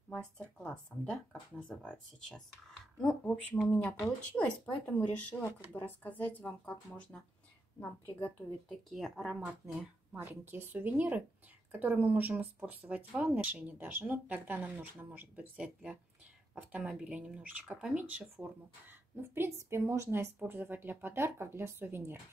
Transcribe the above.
Мастер-классом, да, как называют сейчас. Ну, в общем, у меня получилось, поэтому решила как бы рассказать вам, как можно нам приготовить такие ароматные маленькие сувениры, которые мы можем использовать в ванной машине даже. Ну, тогда нам нужно, может быть, взять для автомобиля немножечко поменьше форму. Но, в принципе, можно использовать для подарков, для сувениров.